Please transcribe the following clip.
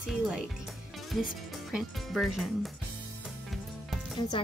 See, like, misprint version. It's